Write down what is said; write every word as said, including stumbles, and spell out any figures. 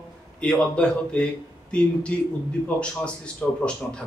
এই অধ্যায় হতে তিনটি উদ্দীপক সংশ্লিষ্ট প্রশ্ন থাকবে।